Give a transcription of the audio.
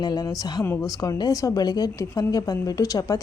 ಎಲ್ಲನೂ ಸಹ ಮುಗಿಸ್ಕೊಂಡೆ. ಸೊ ಬೆಳಗ್ಗೆ ಟಿಫನ್ಗೆ ಬಂದುಬಿಟ್ಟು ಚಪಾತಿ.